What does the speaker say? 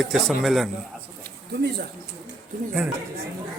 साहित्य संमेलन. तुम्ही जा, तुम्ही जा.